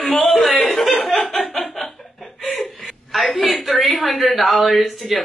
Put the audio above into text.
Mullet. I paid $300 to get